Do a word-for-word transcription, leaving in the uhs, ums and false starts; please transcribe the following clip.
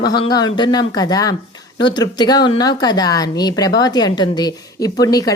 మొహంగా ఉంటున్నాం కదా, నువ్వు తృప్తిగా ఉన్నావు కదా అని ప్రభావతి అంటుంది. ఇప్పుడు నీ.